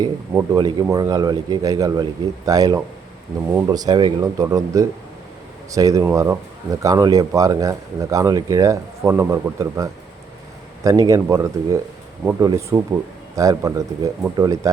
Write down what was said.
மூட்டு வலிக்கு, முழங்கால் வலிக்கு, கை கால் வலிக்கு தைலம், இந்த மூன்று சேவைகளும் தொடர்ந்து செய்துன்னு வரோம். இந்த காணொலியை பாருங்கள். இந்த காணொலி கீழே ஃபோன் நம்பர் கொடுத்துருப்பேன். தண்ணி கேன் போடுறதுக்கு, மூட்டு வலி சூப்பு தயார் பண்ணுறதுக்கு, மூட்டு வலி.